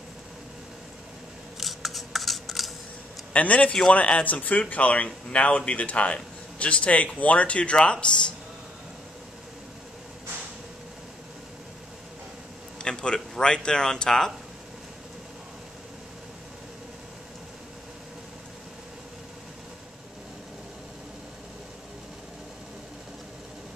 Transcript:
And then if you want to add some food coloring, now would be the time. Just take 1 or 2 drops and put it right there on top.